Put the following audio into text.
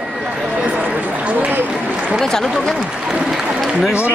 हो गया, चालू तो हो गया ना? नहीं हो।